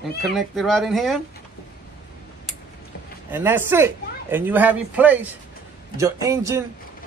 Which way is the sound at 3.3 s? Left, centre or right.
Centre.